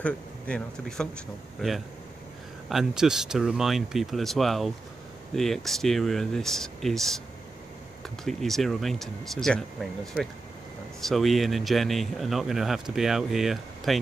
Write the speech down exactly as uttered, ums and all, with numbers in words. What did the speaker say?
Put, you know, to be functional, really. Yeah. And just to remind people as well, the exterior of this is completely zero maintenance, isn't Yeah, it? maintenance free. That's So Ian and Jenny are not gonna have to be out here painting.